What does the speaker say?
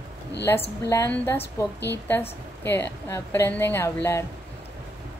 Las blandas boquitas que aprenden a hablar.